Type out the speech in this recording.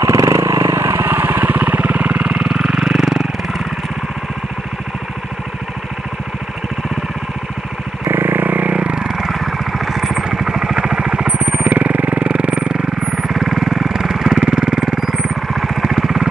(no speech)